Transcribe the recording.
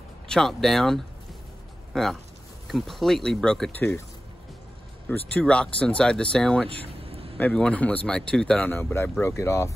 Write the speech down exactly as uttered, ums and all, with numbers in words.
Chomped down. Yeah, completely broke a tooth. There was two rocks inside the sandwich. Maybe one of them was my tooth, I don't know, but I broke it off.